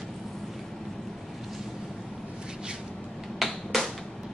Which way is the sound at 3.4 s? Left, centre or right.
Centre.